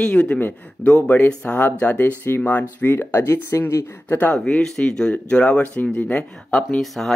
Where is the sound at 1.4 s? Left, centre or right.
Left.